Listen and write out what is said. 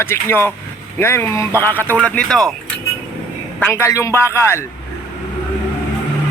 Check nyo. Ngayon, baka katulad nito. Tanggal yung bakal.